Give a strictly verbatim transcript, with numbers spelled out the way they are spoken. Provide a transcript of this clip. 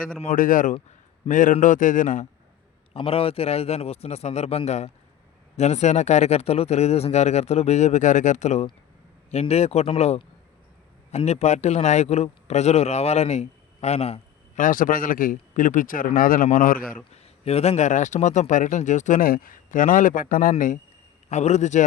నరేంద్ర మోడీ గారు మే రెండవ తేదీన అమరావతి రాజధానికి వస్తున్న సందర్భంగా జనసేన కార్యకర్తలు, తెలుగుదేశం కార్యకర్తలు, బీజేపీ కార్యకర్తలు, ఎన్డీఏ కూటమిలో అన్ని పార్టీల నాయకులు, ప్రజలు రావాలని ఆయన రాష్ట్ర ప్రజలకి పిలుపిచ్చారు నాదెండ్ల మనోహర్ గారు. ఈ విధంగా రాష్ట్రం మొత్తం పర్యటన చేస్తూనే తెనాలి పట్టణాన్ని అభివృద్ధి చేయాలి.